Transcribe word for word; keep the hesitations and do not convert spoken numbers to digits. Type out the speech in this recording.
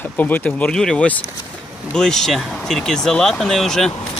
Побитих бордюрів, ось ближче тільки залатаний вже.